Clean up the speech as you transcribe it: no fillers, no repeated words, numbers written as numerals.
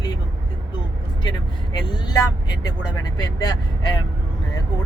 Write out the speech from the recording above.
മുസ്ലിമും ഹിന്ദുവും ക്രിസ്ത്യനും എല്ലാം എന്റെ കൂടെ വേണം. ഇപ്പം എന്റെ കൂടെ.